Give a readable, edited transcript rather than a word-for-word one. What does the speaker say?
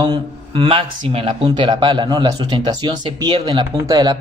Máxima en la punta de la pala, ¿no? La sustentación se pierde en la punta de la